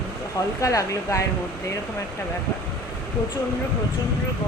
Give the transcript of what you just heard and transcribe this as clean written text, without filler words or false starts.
হলকা লাগলো গায়ের মধ্যে, এরকম একটা ব্যাপার। প্রচণ্ড প্রচণ্ড।